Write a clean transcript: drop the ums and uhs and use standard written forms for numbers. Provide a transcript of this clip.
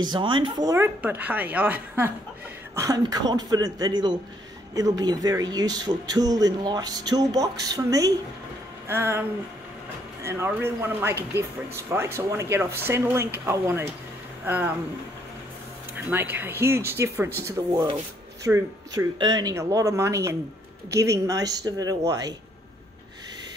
Designed for it, but hey, I'm confident that it'll be a very useful tool in life's toolbox for me. And I really want to make a difference, folks. I want to get off Centrelink. I want to make a huge difference to the world through earning a lot of money and giving most of it away.